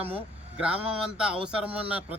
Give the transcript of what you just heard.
గ్రామం అంతా అవసరమున్న.